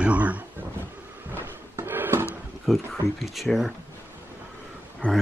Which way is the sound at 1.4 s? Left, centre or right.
Right.